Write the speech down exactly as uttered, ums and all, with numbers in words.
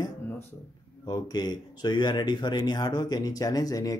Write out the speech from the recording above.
No, sir. Okay, so you are ready for any hard work, any challenge, any?